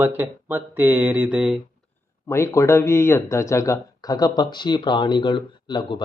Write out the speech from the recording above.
ಮತ್ತೇರಿದೆ. ಮೈಕೊಡವಿ ಎದ್ದ ಜಗ ಖಗ ಪಕ್ಷಿ ಪ್ರಾಣಿಗಳು ಲಘು.